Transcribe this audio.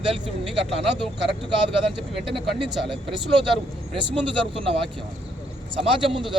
దళితుడిని అట్లా అనదు, కరెక్ట్ కాదు కదా అని చెప్పి వెంటనే ఖండించాలి. ప్రెస్ ముందు జరుగుతున్న వాక్యం అది, సమాజం ముందు.